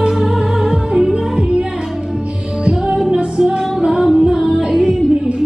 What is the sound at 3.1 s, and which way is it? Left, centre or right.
Music, right.